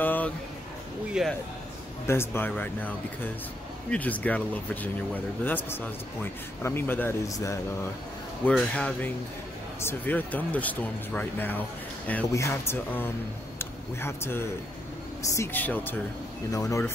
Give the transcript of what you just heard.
Dog, we at Best Buy right now because you just gotta love Virginia weather, but that's besides the point. What I mean by that is that we're having severe thunderstorms right now, and we have to seek shelter, you know, in order.